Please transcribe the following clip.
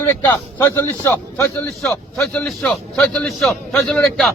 টাকা, 4600, 4600, 4600, 4600, 46 টাকা।